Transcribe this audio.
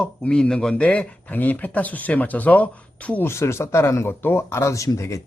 음이 있는 건데 당연히 페타수스에 맞춰서 투우스를 썼다라는 것도 알아두시면 되겠죠.